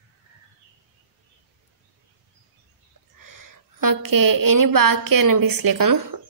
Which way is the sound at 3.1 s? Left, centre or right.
Right.